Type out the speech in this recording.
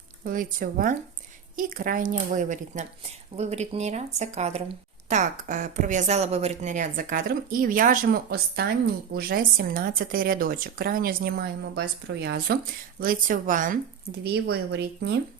Лицьова і крайня виворітна. Виворітний ряд за кадром. Так, пров'язала виворітний ряд за кадром і в'яжемо останній уже 17-й рядочок. Крайню знімаємо без пров'язу, лицьова, дві виворітні.